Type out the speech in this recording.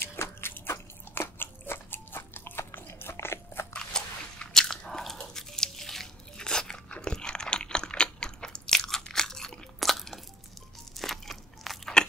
(no speech)